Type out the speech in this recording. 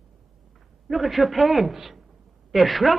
Look at your pants. They're shrunk.